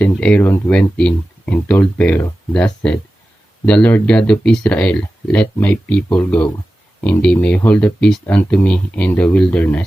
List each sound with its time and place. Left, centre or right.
0.0 s speech: centre